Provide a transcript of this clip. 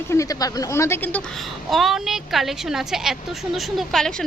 দেখে নিতে পারবেন। ওনাদের কিন্তু অনেক কালেকশন আছে, এত সুন্দর সুন্দর কালেকশন।